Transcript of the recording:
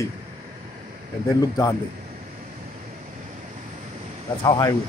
And then look down there. That's how high we